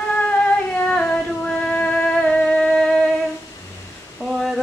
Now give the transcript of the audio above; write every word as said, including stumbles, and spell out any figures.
Way, o'er